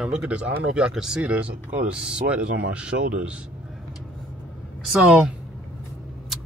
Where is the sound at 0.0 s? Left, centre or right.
Centre.